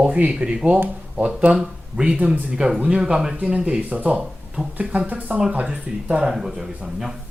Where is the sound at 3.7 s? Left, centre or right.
Right.